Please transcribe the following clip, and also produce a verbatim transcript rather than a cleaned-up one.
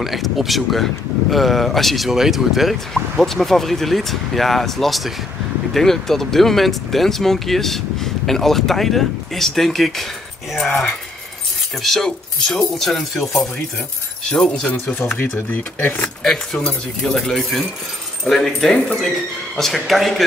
Echt opzoeken uh, als je iets wil weten hoe het werkt. Wat is mijn favoriete lied? Ja, het is lastig. Ik denk dat dat op dit moment Dance Monkey is. En aller tijden is denk ik... Ja, ik heb zo, zo ontzettend veel favorieten. Zo ontzettend veel favorieten die ik echt, echt veel nummers die ik heel erg leuk vind. Alleen ik denk dat ik, als ik ga kijken